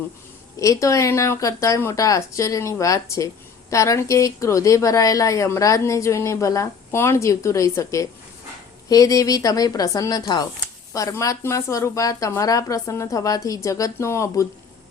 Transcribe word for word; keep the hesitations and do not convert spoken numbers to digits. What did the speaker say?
એ તો એના કરતાંય મોટા આશ્ચર્યની વાત છે, કારણ કે ક્રોધે ભરાયેલા યમરાજને જોઈને ભલા કોણ જીવતું રહી શકે? હે દેવી, તમે પ્રસન્ન થાઓ. પરમાત્મા સ્વરૂપા તમારા પ્રસન્ન થવાથી જગતનો અભૂત.